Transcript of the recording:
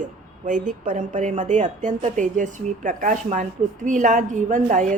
वैदिक परंपरेमध्ये अत्यंत तेजस्वी, प्रकाशमान, पृथ्वीला जीवनदायक.